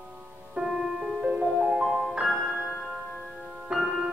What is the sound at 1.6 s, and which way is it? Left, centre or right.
Music, centre.